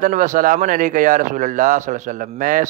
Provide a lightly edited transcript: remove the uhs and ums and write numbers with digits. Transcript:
व सलामन अलैका या रसूल अल्लाह सल्लल्लाहु अलैहि वसल्लम। मैं।